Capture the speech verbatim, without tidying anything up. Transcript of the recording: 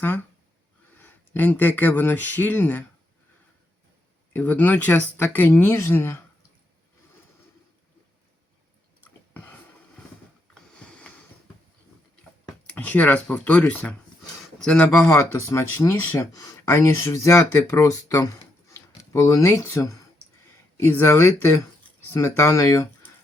А? Гляньте, яке воно щільне і водночас таке ніжне. Ще раз повторюся, це набагато смачніше, аніж взяти просто полуницю і залити сметаною.